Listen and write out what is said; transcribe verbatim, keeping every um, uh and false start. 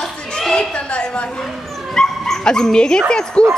Steht dann da immer hin. Also mir geht's jetzt gut.